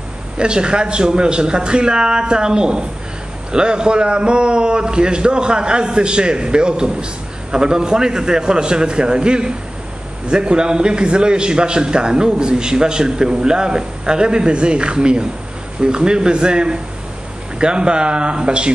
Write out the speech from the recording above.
יש אחד שאומר שלכתחילה תעמוד, אתה לא יכול לעמוד כי יש דוחק, אז תשב באוטובוס. אבל במכונית אתה יכול לשבת כרגיל. זה כולם אומרים כי זה לא ישיבה של תענוג, זה ישיבה של פעולה. והרבי בזה החמיר. הוא החמיר בזה גם.